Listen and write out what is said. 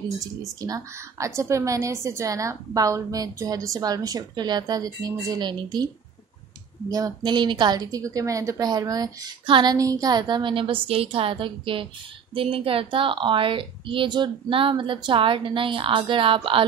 Green chillies की ना। अच्छा, फिर मैंने इसे जो है ना बाउल में जो है दूसरे बाउल में शिफ्ट कर लिया था जितनी मुझे लेनी थी। ये मैं अपने लिए निकाल रही थी क्योंकि मैंने दोपहर में खाना नहीं खाया था, मैंने बस यही खाया था क्योंकि दिल नहीं करता। और ये जो ना मतलब चाट है ना, अगर आप आलू।